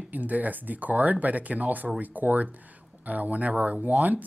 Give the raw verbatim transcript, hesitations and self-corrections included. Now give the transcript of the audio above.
in the S D card, but I can also record uh, whenever I want.